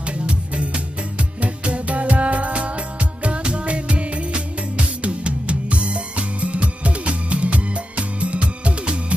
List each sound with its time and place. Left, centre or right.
0.0 s music: right